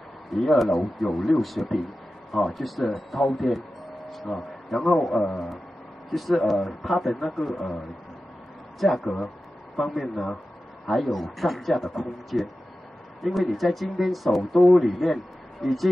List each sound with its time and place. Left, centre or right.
0.3 s speech: centre
4.1 s a sound: centre
4.7 s a man's voice: centre
8.7 s speech: centre